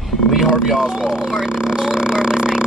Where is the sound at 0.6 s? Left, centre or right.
Centre.